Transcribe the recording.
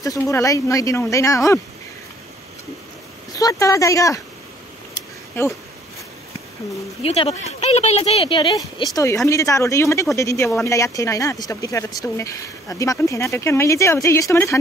सुँगुरहरूलाई नुहाइदिनु हुँदैन हो, स्वाद चला जाएगा। यो चाहिँ अब पहिला पहिला चाहिँ के अरे यस्तो हामीले चाहिँ चारोहरू चाहिँ यो मात्रै खोज्दै दिन्थ्यो, अब हामीलाई याद थिएन होइन, त्यस्तो त्यतिखेर त्यस्तो हुने दिमाग पनि थिएन। त्यो के मैले चाहिँ अब चाहिँ यस्तो मात्रै।